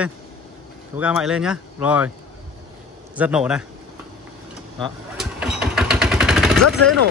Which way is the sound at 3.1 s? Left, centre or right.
Centre.